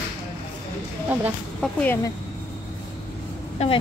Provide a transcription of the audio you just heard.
Dobra, pakujemy. Dawaj.